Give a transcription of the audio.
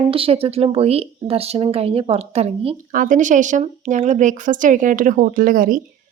രണ്ട് ക്ഷേത്രത്തിലും പോയി ദർശനം കഴിഞ്ഞ് പുറത്തിറങ്ങി. അതിനുശേഷം ഞങ്ങൾ ബ്രേക്ക്ഫാസ്റ്റ് കഴിക്കാനായിട്ടൊരു ഹോട്ടലിൽ കയറി.